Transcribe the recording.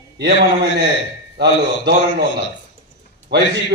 ఏమనమనే వాళ్ళు ధోరణిలో ఉన్నారు. వైసీపీ.